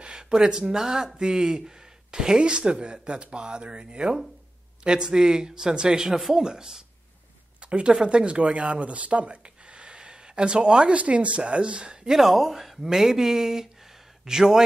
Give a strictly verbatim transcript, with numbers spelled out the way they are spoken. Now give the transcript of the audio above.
But it's not the taste of it that's bothering you. It's the sensation of fullness. There's different things going on with the stomach. And so Augustine says, you know, maybe joy